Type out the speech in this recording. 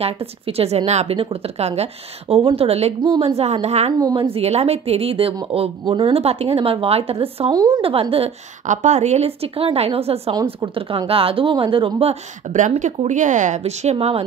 Characteristic features என்ன அப்படின்னு கொடுத்துருக்காங்க. ஒவ்வொன்றோட லெக் மூமெண்ட்ஸ், அந்த ஹேண்ட் மூமெண்ட்ஸ் எல்லாமே தெரியுது. ஒன்று ஒன்று பார்த்தீங்கன்னா இந்த மாதிரி வாய் திறந்து சவுண்டு வந்து அப்பா ரியலிஸ்டிக்காக டைனோசர் சவுண்ட்ஸ் கொடுத்துருக்காங்க. அதுவும் வந்து ரொம்ப பிரமிக்கக்கூடிய விஷயமா வந்து.